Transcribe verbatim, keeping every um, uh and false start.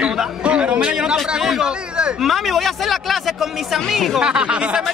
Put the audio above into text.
Pero mira, yo no te digo. Mami, voy a hacer la clase con mis amigos. Y se me